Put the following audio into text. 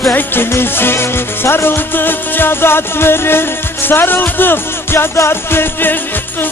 Beklisi. Sarıldıkça dat verir, sarıldıkça dat verir.